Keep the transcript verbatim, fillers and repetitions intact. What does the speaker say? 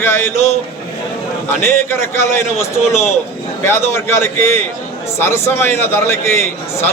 కూరగాయలు, అనేక రకాలైన వస్తువులు పేద వర్గాలకి సరసమైన ధరలకి.